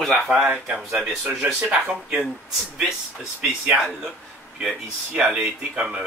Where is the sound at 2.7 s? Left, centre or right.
Centre.